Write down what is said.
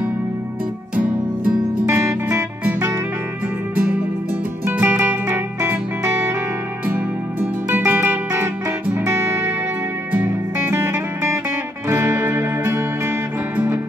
(no speech)